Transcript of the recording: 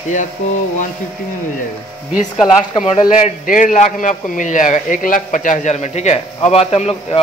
ये आपको 150 में मिल जाएगा। 20 का लास्ट का मॉडल है, 1.5 लाख में आपको मिल जाएगा, 1,50,000 में, ठीक है। अब आते हैं हम लोग।